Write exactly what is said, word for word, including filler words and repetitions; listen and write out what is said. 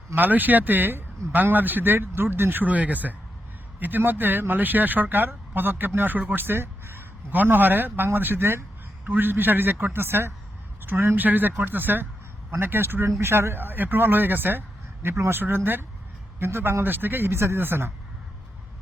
মালয়েশিয়াতে বাংলাদেশিদের দুর্দিন শুরু হয়ে গেছে। ইতিমধ্যে মালয়েশিয়া সরকার পদক্ষেপ নেওয়া শুরু করছে। গণহারে বাংলাদেশিদের tourist visa reject করতেছে, student visa reject করতেছে। অনেকের স্টুডেন্ট ভিসার অ্যাপ্রুভাল হয়ে গেছে ডিপ্লোমা স্টুডেন্টদের, কিন্তু বাংলাদেশ থেকে ই ভিসা দিতেছে না।